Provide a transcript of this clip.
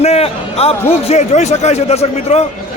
અને આ ફૂગ છે, જોઈ શકાય છે દર્શક મિત્રો.